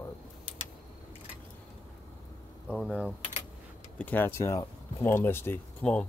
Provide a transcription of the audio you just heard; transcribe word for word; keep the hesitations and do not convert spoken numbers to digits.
Oh no. The cat's out. Come on, Misty. Come on.